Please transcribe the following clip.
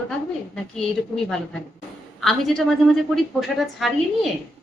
থাকবে নাকি এইরকমই ভালো থাকবে? আমি যেটা মাঝে মাঝে করি, খোসাটা ছাড়িয়ে নিয়ে।